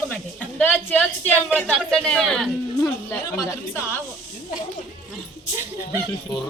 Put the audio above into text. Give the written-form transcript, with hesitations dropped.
இந்த சேர்த்துட்டியா உங்களை தட்டனே.